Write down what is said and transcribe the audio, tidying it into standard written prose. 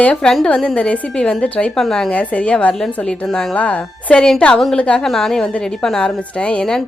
என் friend வந்து இந்த recipe வந்து ட்ரை பண்ணாங்க, சரியா வரலன்னு சொல்லிட்டு இருந்தாங்களா. சரின்ட்டு அவங்களுக்காக நானே வந்து ரெடி பண்ண ஆரம்பிச்சிட்டேன். என்னன்னு